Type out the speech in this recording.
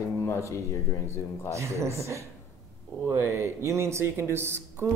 Much easier during Zoom classes. Wait, you mean so you can do school?